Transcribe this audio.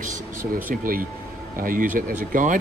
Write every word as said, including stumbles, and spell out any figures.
Sort of simply uh, use it as a guide.